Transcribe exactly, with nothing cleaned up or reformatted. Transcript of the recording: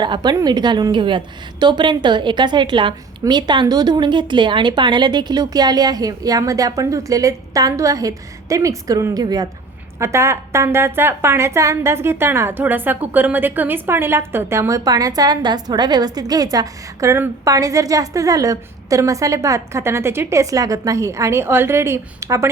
आपण मीठ घालून घेऊयात. तोपर्यंत एका साईडला मी तांदूळ धुवून घेतले आणि पाण्याला देखील उकी आली आहे. यामध्ये आपण धुतलेले तांदूळ आहेत ते मिक्स करून घेऊयात. आता तांदळाचा पाण्याचा अंदाज घेताना थोडासा कुकरमध्ये कमीच पाणी लागतं, त्यामुळे पाण्याचा अंदाज थोडा व्यवस्थित घ्यायचा, कारण पाणी जर जास्त झालं तर मसाले भात खाताना त्याची टेस्ट लागत नाही. आणि ऑलरेडी आपण.